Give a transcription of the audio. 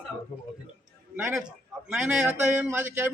नाही नाही नाही नाही, आता हे माझे कॅबिनेट.